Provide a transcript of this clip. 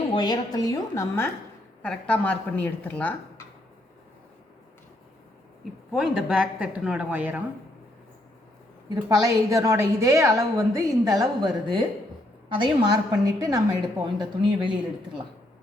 உயரத்துலேயும் நம்ம கரெக்டாக மார்க் பண்ணி எடுத்துடலாம். இப்போது இந்த பேக் தட்டினோட உயரம் இது பழைய இதனோட இதே அளவு வந்து இந்த அளவு வருது. அதையும் மார்க் பண்ணிவிட்டு நம்ம எடுப்போம். இந்த துணியை வெளியில் எடுத்துடலாம்.